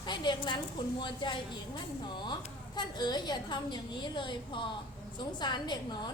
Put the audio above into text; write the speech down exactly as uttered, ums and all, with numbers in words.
ให้เด็กนั้นขุ่นมัวใจอีกนั่นหนอ ท่านเอ๋ยอย่าทำอย่างนี้เลยพอ สงสารเด็กหนอ